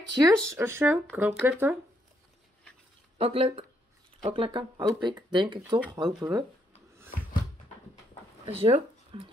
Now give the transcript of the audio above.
Tjus of zo, kroketten. Ook leuk. Ook lekker, hoop ik. Denk ik toch, hopen we. Zo.